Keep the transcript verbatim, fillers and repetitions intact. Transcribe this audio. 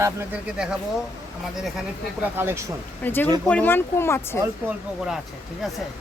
আপনাদেরকে দেখাবো আমাদের এখানে টুকরা কালেকশন, মানে যেগুলো পরিমাণ কম আছে, অল্প অল্প করে আছে, ঠিক আছে।